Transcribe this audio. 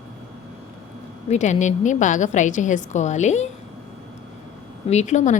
వీటన్నింటినీ బాగా ఫ్రై చేసేసుకోవాలి. వీటిలో మనం